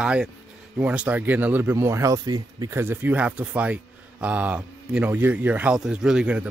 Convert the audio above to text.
Diet. You want to start getting a little bit more healthy, because if you have to fight, you know, your health is really going to